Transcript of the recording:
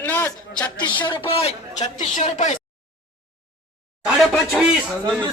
50, 3600 रुपये, 3600 रुपये, 25.5.